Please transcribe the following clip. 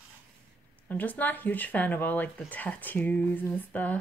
I'm just not a huge fan of all like the tattoos and stuff.